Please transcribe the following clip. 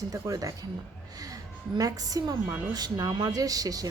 চিন্তা করে দেখেন না, ম্যাক্সিমাম মানুষ নামাজের শেষে।